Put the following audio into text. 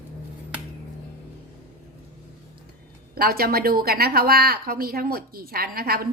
เราจะมาดูกันนะคะว่าเขามีทั้งหมดกี่ชั้นนะคะ